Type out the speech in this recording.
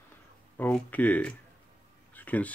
Okay, as you can